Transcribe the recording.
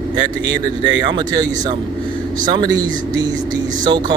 At the end of the day, I'm gonna tell you something. Some of these so-called